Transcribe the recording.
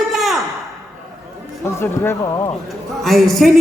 할까요? 선소리를 해봐. 아이, 셈이.